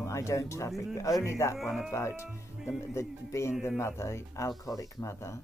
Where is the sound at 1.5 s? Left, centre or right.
Centre.